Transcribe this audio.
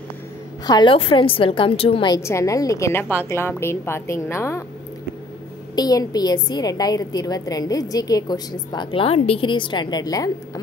Hello friends, welcome to my channel. இன்றைக்கி என்ன பார்க்கலாம் அப்படின்னு பார்த்தீங்கன்னா, TNPSC 2022 GK questions பார்க்கலாம். டிகிரி ஸ்டாண்டர்டில்.